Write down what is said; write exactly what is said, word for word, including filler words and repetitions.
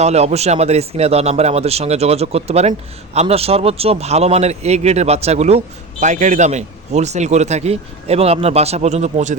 তাহলে অবশ্যই আমাদের স্ক্রিনে দেওয়া নাম্বারে আমাদের সঙ্গে যোগাযোগ করতে পারেন। আমরা সর্বোচ্চ ভালো মানের এ গ্রেডের বাচ্চাগুলো পাইকারি দামে হোলসেল করে থাকি এবং আপনার বাসা পর্যন্ত পৌঁছে।